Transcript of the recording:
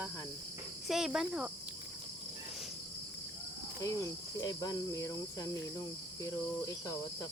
Si Ivan ho. Ayun, si Ivan, merong siyang ninong. Pero ikaw at